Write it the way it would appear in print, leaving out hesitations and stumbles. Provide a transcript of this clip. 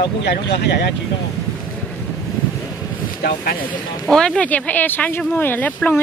Ôi, bây giờ phải sáng cho mua lép lông.